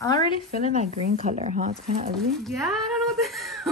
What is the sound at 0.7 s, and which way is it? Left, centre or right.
Speech, centre.